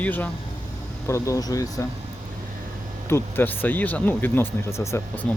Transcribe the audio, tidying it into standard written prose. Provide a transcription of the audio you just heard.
Їжа продовжується. Тут теж все їжа, ну, відносно їжа, це все в основному.